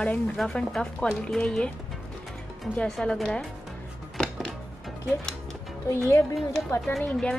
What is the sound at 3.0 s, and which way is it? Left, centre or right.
Speech, centre.